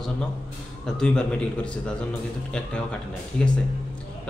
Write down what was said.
জন্য দুইবার মেডিকেল করেছে, তার জন্য কিন্তু একটাও কাটে নাই, ঠিক আছে।